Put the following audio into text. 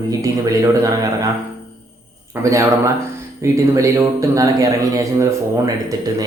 വീട്ടിൽ നിന്ന് വെളിയിലോട്ട് ഇങ്ങനെ ഇറങ്ങാം. അപ്പോൾ ഞാൻ അവിടെ നമ്മളെ വീട്ടിൽ നിന്ന് വെളിയിലോട്ട് ഇങ്ങനെ ഇറങ്ങിയതിന് ശേഷം നിങ്ങൾ ഫോൺ എടുത്തിട്ട്.